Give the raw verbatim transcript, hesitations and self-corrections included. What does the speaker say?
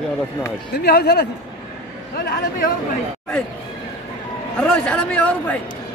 ب مئة وثلاثين. هذا على مئة وأربعين. الرئيس على مئة وأربعين.